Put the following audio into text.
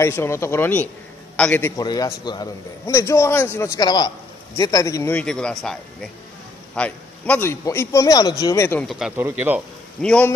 最初のところに上げてこれやすくなるんで。ほんで上半身の力は絶対的に抜いてくださいね。はい。まず1本目は10メートルのとこから取るけど、2本目。